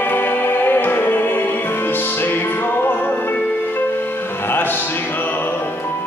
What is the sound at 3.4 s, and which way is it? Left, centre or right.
Music, centre.